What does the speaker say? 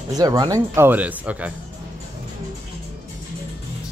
Is it running? Oh, it is. Okay.